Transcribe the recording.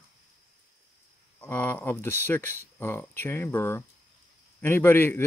of the sixth chamber. Anybody,